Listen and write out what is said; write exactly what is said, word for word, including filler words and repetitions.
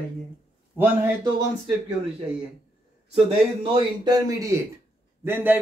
One है तो one step की होनी चाहिए. So there is no intermediate, then that.